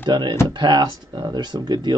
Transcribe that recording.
Done it in the past. There's some good deals.